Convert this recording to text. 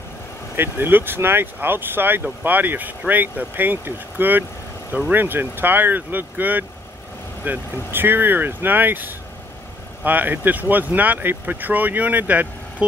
It looks nice outside. The body is straight. The paint is good. The rims and tires look good. The interior is nice. This was not a patrol unit that pulled.